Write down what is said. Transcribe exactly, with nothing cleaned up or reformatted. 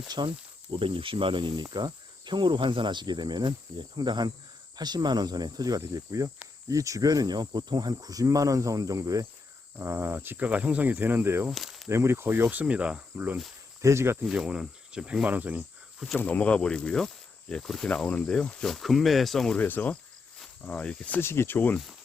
팔천오백육십만 원이니까 평으로 환산하시게 되면은 예, 평당 한 팔십만 원 선의 토지가 되겠고요. 이 주변은요, 보통 한 구십만 원 선 정도의 아, 지가가 형성이 되는데요. 매물이 거의 없습니다. 물론 대지 같은 경우는 지금 백만 원 선이 훌쩍 넘어가 버리고요. 예, 그렇게 나오는데요. 저 급매성으로 해서 아, 이렇게 쓰시기 좋은.